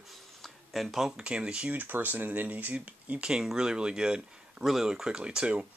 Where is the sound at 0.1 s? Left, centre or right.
Centre.